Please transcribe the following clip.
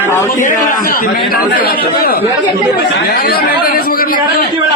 पावती द्या. मेंटेनन्स वगैरे.